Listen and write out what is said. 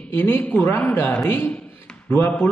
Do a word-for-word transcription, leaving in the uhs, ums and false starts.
Ini kurang dari dua puluh.